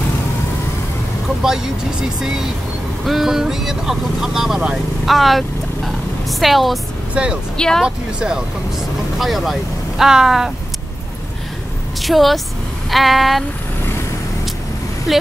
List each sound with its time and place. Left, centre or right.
1.4 s speech: centre
7.2 s speech: centre
7.5 s speech: centre
7.8 s speech: centre
12.0 s a woman's voice: centre